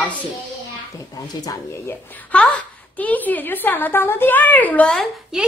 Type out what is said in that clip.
兴。对，本来就叫你爷爷。好，第一局也就算了，到了第二轮，爷。